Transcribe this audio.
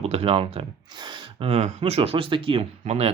Буде глянути. Ну що ж, ось такі монети.